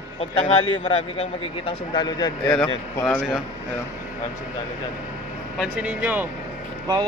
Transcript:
Pag tanghali, marami kang makikitang sundalo dyan. Ayan, oh. Yan, focus mo. Marami na. Ayan, oh. Maraming sundalo dyan. Pansinin nyo, bawat